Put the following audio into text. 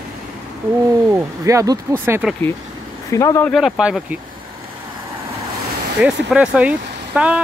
O viaduto pro centro aqui. Final da Oliveira Paiva aqui. Esse preço aí tá.